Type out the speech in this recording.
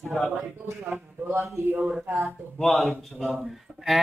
Assalamualaikum warahmatullahi wabarakatuh. Waalaikumsalam.